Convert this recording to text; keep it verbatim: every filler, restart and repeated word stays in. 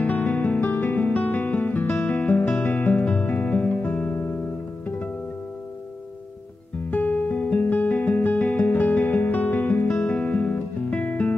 (no speech)